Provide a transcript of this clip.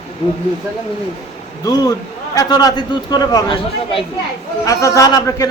দুধ নিয়েছিলাম। দুধ এত রাতে দুধ করে পাবেন? আচ্ছা যান আপনি।